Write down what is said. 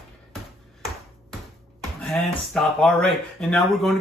And stop. All right. And now we're going to